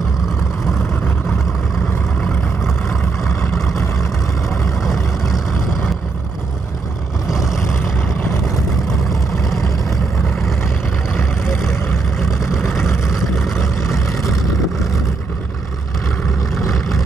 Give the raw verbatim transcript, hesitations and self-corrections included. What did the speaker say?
(no speech)